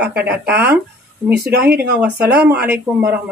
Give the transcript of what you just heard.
Akan datang. Umi sudahi dengan wassalamualaikum warahmatullahi.